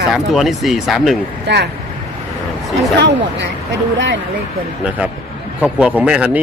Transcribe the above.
สามตัวนี่431 จ้ะ สี่สาม มันเข้าหมดไง ไปดูได้นะเลขคน นะครับ ครอบครัวของแม่ฮันนี่